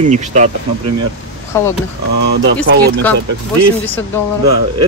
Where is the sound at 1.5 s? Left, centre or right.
Centre.